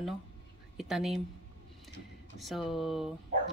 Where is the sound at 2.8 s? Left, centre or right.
Centre.